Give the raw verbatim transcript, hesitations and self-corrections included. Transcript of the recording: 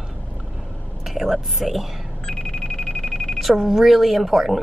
Okay, let's see. It's a really important